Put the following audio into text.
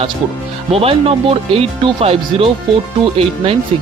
Dinajpur. Mobile number 82504289।